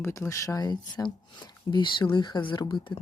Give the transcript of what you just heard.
Лишається. Більше лиха зробити.